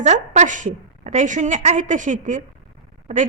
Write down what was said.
500. आता हे शून्य आहे तसे येतील. आता.